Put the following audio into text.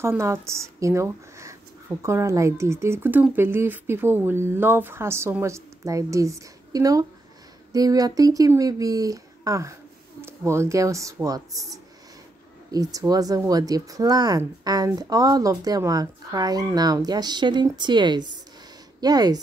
Turn out, you know, for Korra like this. They couldn't believe people would love her so much like this. You know, they were thinking maybe, well, guess what? It wasn't what they planned. And all of them are crying now. They are shedding tears. Yes.